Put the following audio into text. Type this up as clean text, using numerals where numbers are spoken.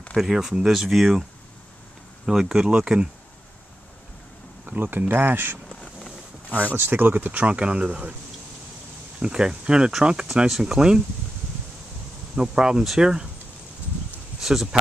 Cockpit here from this view. Really good looking dash. All right, let's take a look at the trunk and under the hood. Okay, here in the trunk, it's nice and clean. No problems here. This is a